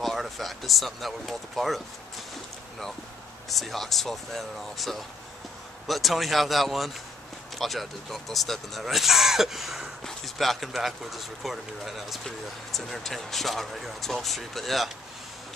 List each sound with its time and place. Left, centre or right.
0.0 s speech: centre
3.4 s speech: centre